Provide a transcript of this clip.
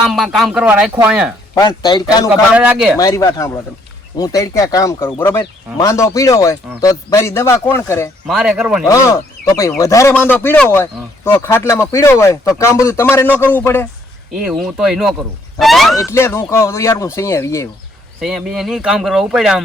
કામ કરવા રાખ્યો અહીંયા. પણ તડકાનું કામ તડકો ભલે લાગે. મારી વાત સાંભળો તમે. હું તડકા કામ કરું, બરોબર? માંદો પીડ્યો હોય તો મારી દવા કોણ કરે? મારે કરવાની. હા, તો પછી વધારે માંદો પીડ્યો હોય તો ખાટલામાં પીડ્યો હોય તો કામ બધું તમારે ન કરવું પડે? એ હું તોય ન કરું. હા, એટલે જ હું કહું તો યાર, હું સૈયા વી આવ્યો. સૈયા બે નહીં કામ કરવા ઉપડ્યા.